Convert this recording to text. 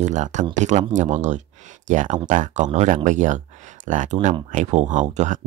Như là thân thiết lắm nha mọi người. Và ông ta còn nói rằng bây giờ là chú Năm hãy phù hộ cho.